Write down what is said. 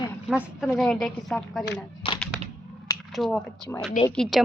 મસ્ત મજાની ડેકી સાફ કરી નાખી. જુઓ પછી મારી ડેકી.